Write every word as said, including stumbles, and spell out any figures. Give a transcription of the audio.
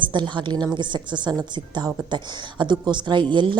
ಆಗಲಿ ನಮಗೆ ಸಕ್ಸಸ್ ಅನ್ನೋದು ಸಿಗ್ತಾ ಹೋಗುತ್ತೆ. ಅದಕ್ಕೋಸ್ಕರ ಎಲ್ಲ.